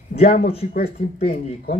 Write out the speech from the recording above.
Diamoci questi impegni con